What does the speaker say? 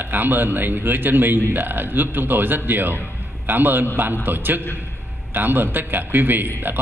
Cảm ơn anh Hứa Chấn Minh đã giúp chúng tôi rất nhiều. Cảm ơn ban tổ chức, cảm ơn tất cả quý vị đã có.